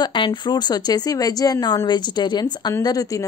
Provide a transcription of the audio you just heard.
And fruits వచ్చేసి veg and non vegetarians అందరూ తిన.